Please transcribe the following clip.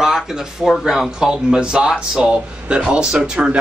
Rock in the foreground called Mazatzal that also turned